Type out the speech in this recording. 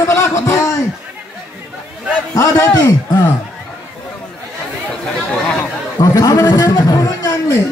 Bala kote. हाँ, बेटी। हाँ। ओके। हमरा जन्म पूर्ण जान ले।